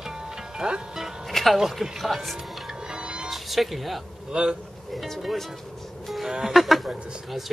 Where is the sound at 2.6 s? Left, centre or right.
Right.